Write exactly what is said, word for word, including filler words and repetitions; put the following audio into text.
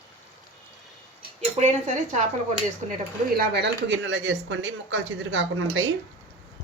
ఎప్పుడైనా సరే చేపల కూర చేసుకునేటప్పుడు ఇలా వెడల్పు గిన్నెలో చేసుకోండి, ముక్కలు చిదురు కాకుండా ఉంటాయి.